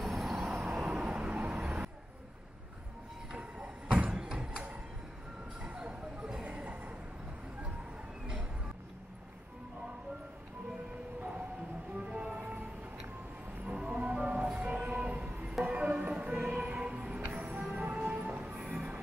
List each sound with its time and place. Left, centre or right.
0.0 s vehicle: centre
0.8 s vehicle: centre
3.3 s a sound: right
5.6 s a sound: right
11.1 s music: right
13.7 s music: right
18.7 s music: centre